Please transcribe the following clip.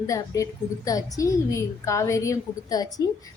Update கொடுத்தாச்சு, காவேரியும் கொடுத்தாச்சு.